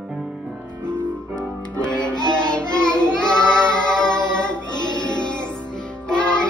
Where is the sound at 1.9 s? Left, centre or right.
Left.